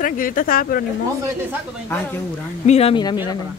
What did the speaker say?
Tranquilita estaba, pero ni modo. Ay, qué huraña. Mira, mira, mira, mira.